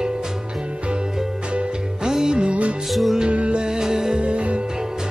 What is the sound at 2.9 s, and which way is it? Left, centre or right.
Music, centre.